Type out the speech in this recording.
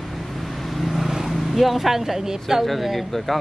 Giang Sơn sự nghiệp tôi. Sự nghiệp rồi có.